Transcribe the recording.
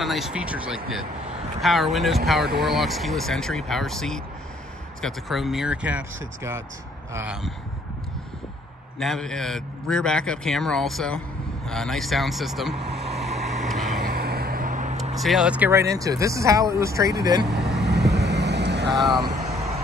Nice features like the power windows, power door locks, keyless entry, power seat. It's got the chrome mirror caps. It's got rear backup camera also. Nice sound system. So yeah, let's get right into it. This is how it was traded in.